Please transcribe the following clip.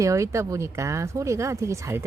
되어 있다 보니까 소리가 되게 잘.